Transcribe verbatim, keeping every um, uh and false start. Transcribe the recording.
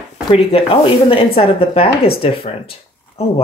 Pretty good. Oh, even the inside of the bag is different. Oh, wow.